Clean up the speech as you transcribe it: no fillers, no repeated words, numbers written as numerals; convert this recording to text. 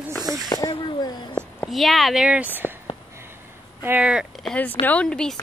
Everywhere. Yeah, there has known to be.